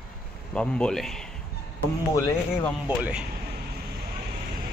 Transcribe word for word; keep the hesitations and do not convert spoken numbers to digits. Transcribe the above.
बम बोले बम बोले बम बोले।